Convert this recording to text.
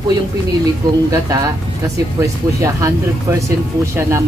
Po yung pinili kong gata kasi fresh po siya, 100% po siya na.